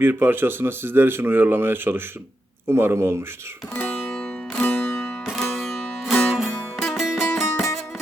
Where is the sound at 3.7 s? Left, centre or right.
Left.